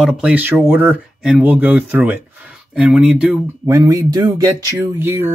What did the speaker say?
To place your order, and we'll go through it. And when we do get you your